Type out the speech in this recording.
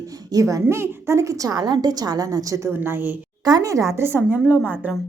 ఇవన్నీ తనకి చాలా అంటే చాలా నచ్చుతూ ఉన్నాయి. కానీ రాత్రి సమయంలో మాత్రం.